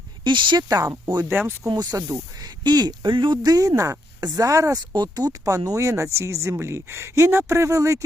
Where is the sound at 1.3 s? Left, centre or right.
Right.